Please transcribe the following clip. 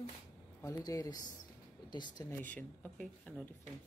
Holiday destination. Okay, ek gaan nou die phone.